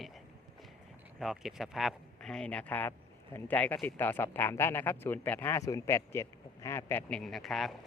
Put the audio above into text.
รอเก็บสภาพให้นะครับ สนใจก็ติดต่อสอบถามได้นะครับ 0850876581 นะครับ